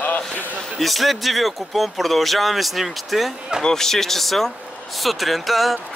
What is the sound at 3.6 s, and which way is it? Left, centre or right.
Speech, centre.